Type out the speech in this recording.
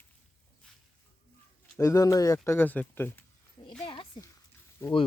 এই জন্য একটা গাছ একটাই। এটা আছে। ওই।